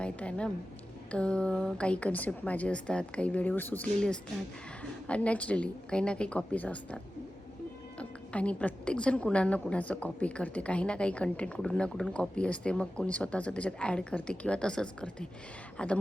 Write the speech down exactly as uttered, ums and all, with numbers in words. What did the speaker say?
माहीत आहे ना? तर काही कन्सेप्ट माझे असतात, काही वेळेवर सुचलेले असतात आणि नॅचरली काही ना काही कॉपीज असतात आणि प्रत्येकजण कुणा ना कुणाचं कॉपी करते. काही ना काही कंटेंट कुठून ना कुठून कॉपी असते. मग कोणी स्वतःचं त्याच्यात ॲड करते किंवा तसंच करते. आता.